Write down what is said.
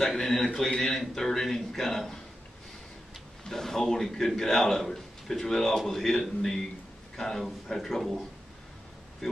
Second inning, a clean inning. Third inning, kind of got in the hole and he couldn't get out of it. Pitcher led off with a hit and he kind of had trouble.